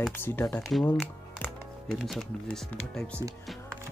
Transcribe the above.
Type C data cable हेर्न सक्नुहुन्छ स्क्रिनमा, type सी।